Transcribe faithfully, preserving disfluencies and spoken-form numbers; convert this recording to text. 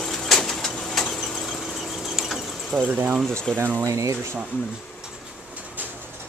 Farther down, just go down to lane eight or something and.